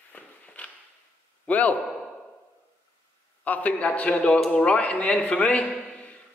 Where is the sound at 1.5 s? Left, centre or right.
Left.